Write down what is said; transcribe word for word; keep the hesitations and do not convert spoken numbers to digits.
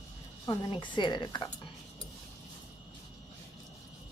ഒന്ന് മിക്സ് ചെയ്തെടുക്കാം.